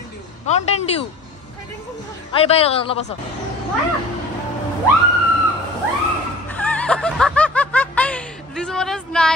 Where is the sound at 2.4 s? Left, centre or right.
Left.